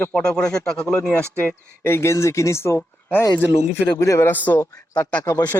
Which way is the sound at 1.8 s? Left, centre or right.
Left.